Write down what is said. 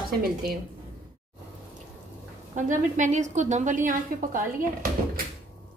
आपसे मिलती हूँ। 15 मिनट मैंने इसको दम वाली आंच पे पका लिया।